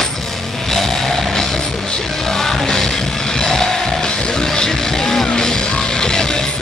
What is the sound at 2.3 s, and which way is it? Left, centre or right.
Music, centre.